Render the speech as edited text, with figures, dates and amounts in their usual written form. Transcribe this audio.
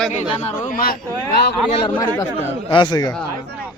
जाणार हो, गावाकडे गेल्यावर मारीत असतात. असं आहे का?